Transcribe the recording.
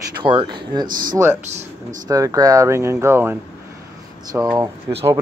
Torque and it slips instead of grabbing and going. So he was hoping.